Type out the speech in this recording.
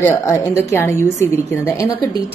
എന്തൊക്കെയാണ് യൂസ് ചെയ്തിരിക്കുന്നത് എന്നൊക്കെ.